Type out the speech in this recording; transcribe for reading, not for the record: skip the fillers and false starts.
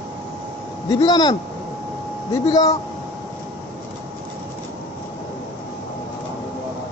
Deepika ma'am, Deepika.